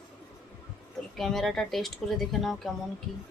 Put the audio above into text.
তোর ক্যামেরাটা টেস্ট করে দেখে নাও কেমন কি।